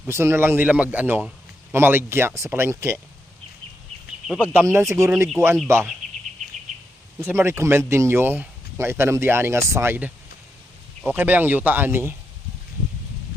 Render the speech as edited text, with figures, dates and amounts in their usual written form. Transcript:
Gusto na lang nila mag ano, mamaligya sa palengke. May pagtamnan siguro ni kuan ba? Unsa ma-recommend ninyo nga itanom di ani nga side? Okay ba yung yuta ani?